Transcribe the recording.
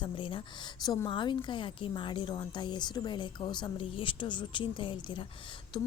ಕೋಸಂಬರಿನ. So ಮಾವಿನಕಾಯಿ ಹಾಕಿ ಮಾಡಿರೋ ಅಂಥ ಹೆಸರುಬೇಳೆ ಕೋಸಂಬರಿ ಎಷ್ಟು ರುಚಿ ಅಂತ ಹೇಳ್ತೀರಾ. ತುಂಬ.